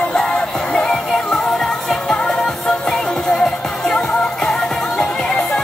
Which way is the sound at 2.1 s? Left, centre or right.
Centre.